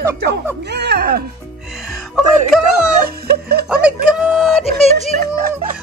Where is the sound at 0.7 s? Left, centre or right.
Right.